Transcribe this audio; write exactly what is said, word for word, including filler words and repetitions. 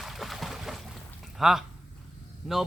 Ha? No.